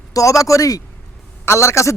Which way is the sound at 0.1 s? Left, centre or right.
Left.